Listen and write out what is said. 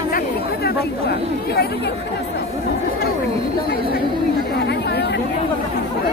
나 키 크잖아, 이거. 키가 이렇게 커졌어.